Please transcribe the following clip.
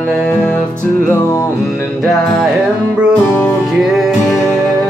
Left alone and I am broken.